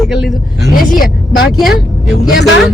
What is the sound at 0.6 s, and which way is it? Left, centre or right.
Speech, left.